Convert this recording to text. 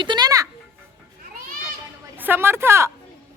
इथून ये ना समर्थ.